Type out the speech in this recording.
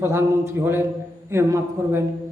প্রধানমন্ত্রী হলেন, মাফ করবেন।